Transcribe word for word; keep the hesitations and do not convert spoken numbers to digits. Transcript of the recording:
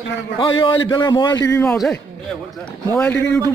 अँ यो अहिले बेलुका मोबाइल टिभीमा आउँछ है, मोबाइल टिभी, युट्युब।